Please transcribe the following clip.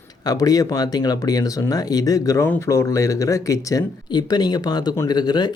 அப்படியே பார்த்தீங்க அப்படின்னு சொன்னால் இது கிரவுண்ட் ஃப்ளோரில் இருக்கிற கிச்சன். இப்போ நீங்கள் பார்த்து கொண்டிருக்கிற